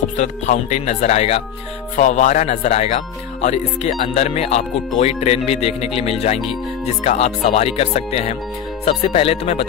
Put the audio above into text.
खूबसूरत फाउंटेन नजर आएगा, फव्वारा नजर आएगा और इसके अंदर में आपको टॉय ट्रेन भी देखने के लिए मिल जाएंगी जिसका आप सवारी कर सकते हैं। सबसे पहले तो मैं बता